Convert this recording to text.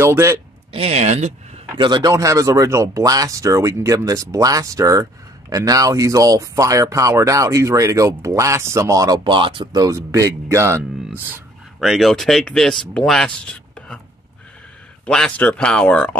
Build it, and because I don't have his original blaster, we can give him this blaster, and now he's all fire-powered out. He's ready to go blast some Autobots with those big guns. Ready to go take this blaster power.